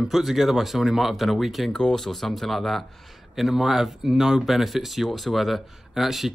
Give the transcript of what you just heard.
Put together by someone who might have done a weekend course or something like that, and it might have no benefits to you whatsoever, and actually